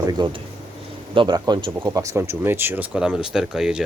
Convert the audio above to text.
Wygody. Dobra, kończę, bo chłopak skończył myć. Rozkładamy lusterka, jedziemy.